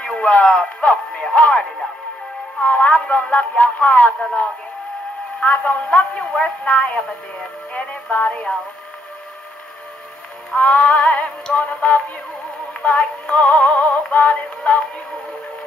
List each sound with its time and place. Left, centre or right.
0.0 s speech: centre
2.6 s speech: left
8.3 s speech: centre
10.5 s speech: left
13.4 s speech: left
14.6 s music: centre